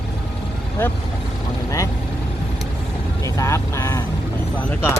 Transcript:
ปึ๊บมองเห็นไหม นี่ครับมาเปิดซ้อนไว้ก่อน